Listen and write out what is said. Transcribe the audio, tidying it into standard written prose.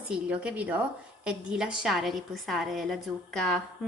Consiglio che vi do è di lasciare riposare la zucca.